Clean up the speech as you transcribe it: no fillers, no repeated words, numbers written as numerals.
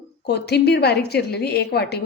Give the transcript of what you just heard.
कोथिंबीर बारीक चिरलेली 1 वाटी.